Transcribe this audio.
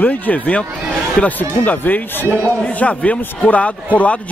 Grande evento pela segunda vez e já vemos coroado de